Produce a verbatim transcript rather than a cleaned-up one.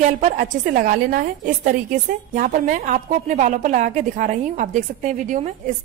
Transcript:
पर अच्छे से लगा लेना है इस तरीके से। यहाँ पर मैं आपको अपने बालों पर लगा के दिखा रही हूँ, आप देख सकते हैं वीडियो में। इस।